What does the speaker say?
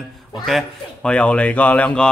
OK，我又嚟過兩個。